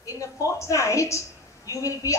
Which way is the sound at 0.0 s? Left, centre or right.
Left.